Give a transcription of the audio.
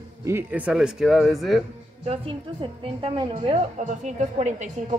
Y esa les queda desde 270 menudeo o 245.